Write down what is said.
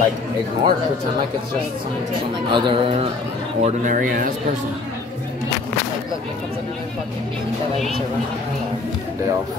Like, ignore it. Pretend like it's just some other ordinary ass person. Like, look, here comes another fucking viejita that we serve. They all.